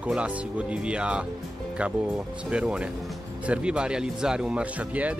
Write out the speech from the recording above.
Scolastico di via Capo Sperone. Serviva a realizzare un marciapiede.